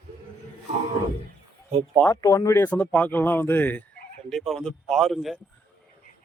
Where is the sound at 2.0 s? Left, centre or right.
Centre.